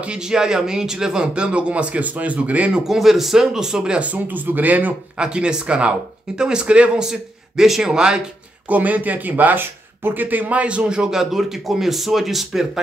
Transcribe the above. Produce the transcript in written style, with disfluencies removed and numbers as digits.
Aqui diariamente levantando algumas questões do Grêmio, conversando sobre assuntos do Grêmio aqui nesse canal. Então inscrevam-se, deixem o like, comentem aqui embaixo, porque tem mais um jogador que começou a despertar.